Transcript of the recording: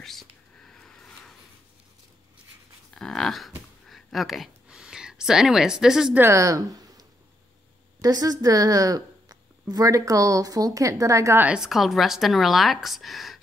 Okay. So anyways, this is the vertical full kit that I got. It's called Rest and Relax.